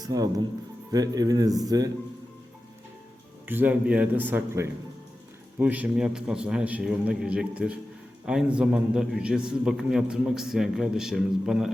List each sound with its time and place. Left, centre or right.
0.0 s speech: centre
3.5 s a man's voice: centre